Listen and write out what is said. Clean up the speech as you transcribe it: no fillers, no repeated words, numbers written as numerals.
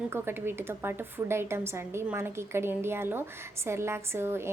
ఇంకొకటి వీటితో పాటు ఫుడ్ ఐటమ్స్ అండి. మనకి ఇక్కడ ఇండియాలో సెర్లాక్స్,